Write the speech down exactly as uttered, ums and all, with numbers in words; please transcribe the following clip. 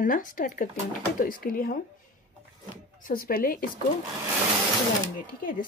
बनाना start करते हैं, ठीक है। तो इसके लिए हम सबसे पहले इसको चलाएंगे, ठीक है। जैसे।